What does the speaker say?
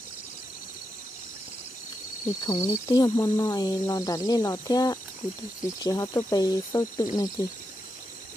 Thì không đi tiêu mà nói lo đã lên lo thế, cụ chỉ họ tôi bị sâu tự này thì.